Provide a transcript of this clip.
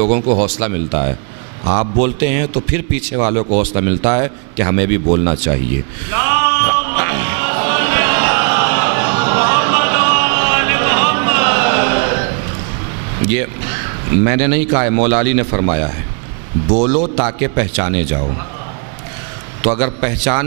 लोगों को हौसला मिलता है। आप बोलते हैं तो फिर पीछे वालों को हौसला मिलता है कि हमें भी बोलना चाहिए। ये मैंने नहीं कहा है, मौला अली ने फरमाया है, बोलो ताकि पहचाने जाओ। तो अगर पहचान।